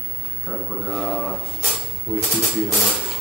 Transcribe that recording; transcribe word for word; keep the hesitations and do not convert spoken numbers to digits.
Tako da u ekipi onak.